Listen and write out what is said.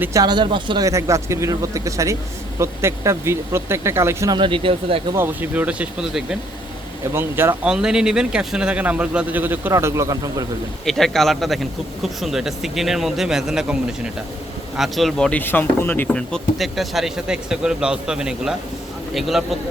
4500 টাকায় থাকবে আজকের ভিডিওর প্রত্যেকটা শাড়ি। প্রত্যেকটা কালেকশন আমরা ডিটেলসে দেখাবো, অবশ্যই ভিডিওটা শেষ পর্যন্ত দেখবেন। এবং যারা অনলাইনে নেবেন, ক্যাপশনে থাকা নাম্বারগুলোতে যোগাযোগ করে অর্ডারগুলো কনফার্ম করে ফেলবেন। এটার কালারটা দেখেন, খুব খুব সুন্দর। এটা সিগ্রিনের মধ্যে ম্যাজেন্ডা কম্বিনেশন। এটা আঁচল, বডি সম্পূর্ণ ডিফারেন্ট। প্রত্যেকটা শাড়ির সাথে এক্সট্রা করে ব্লাউজ পাবেন। এগুলা।